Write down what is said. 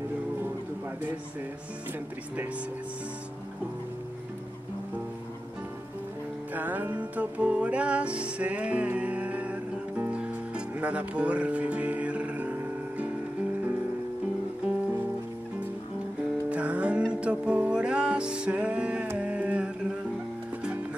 Pero tú padeces, te entristeces. Tanto por hacer, nada por vivir. Tanto por hacer.